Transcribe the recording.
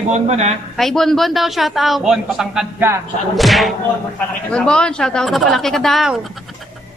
Bonbon ha. Kay Bonbon daw, shout out. Bon, patangkad ka. Bonbon, shout out daw, palaki ka daw.